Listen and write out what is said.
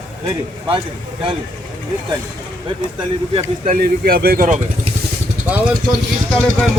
30, 35, 40, 45, ભાઈ 45 રૂપિયા, 45 રૂપિયા અભય કરો ભાઈ. 5245 ભાઈ.